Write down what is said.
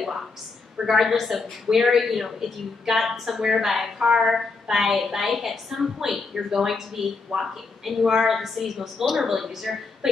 Walks, regardless of where, you know, if you got somewhere by a car, by bike, at some point you're going to be walking. And you are the city's most vulnerable user, but